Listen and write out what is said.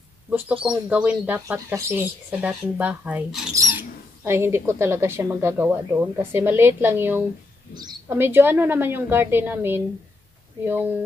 Gusto kong gawin dapat kasi sa dating bahay ay hindi ko talaga siya magagawa doon kasi maliit lang yung medyo ano naman yung garden namin, yung